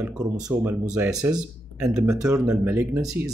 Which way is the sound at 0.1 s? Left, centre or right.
Centre.